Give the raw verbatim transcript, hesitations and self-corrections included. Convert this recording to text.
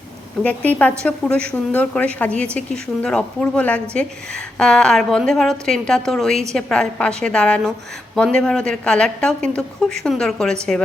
দেখতেই পাচ্ছ পুরো সুন্দর করে সাজিয়েছে, কি সুন্দর অপূর্ব লাগছে। আর বন্দে ভারত ট্রেনটা তো রয়েইছে প্রায় পাশে দাঁড়ানো। বন্দে ভারতের কালারটাও কিন্তু খুব সুন্দর করেছে এবার।